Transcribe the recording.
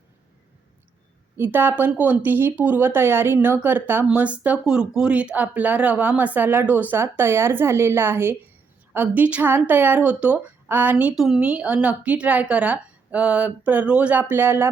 इथं आपण कोणतीही पूर्वतयारी न करता मस्त कुरकुरीत आपला रवा मसाला डोसा तयार झालेला आहे. अगदी छान तयार होतो आणि तुम्ही नक्की ट्राय करा. रोज आपल्याला.